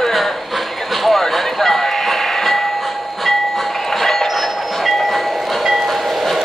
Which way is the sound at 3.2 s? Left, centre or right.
Centre.